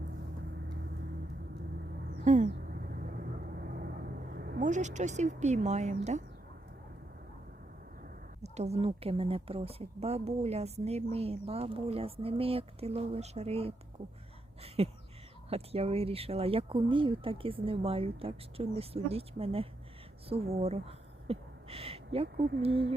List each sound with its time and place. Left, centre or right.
2.2 s a sound: right
2.5 s vehicle: right
8.5 s a woman's voice: right
14.8 s a woman's voice: right